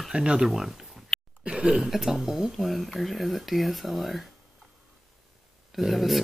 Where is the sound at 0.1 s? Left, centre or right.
Right.